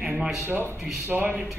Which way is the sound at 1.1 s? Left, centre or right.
Right.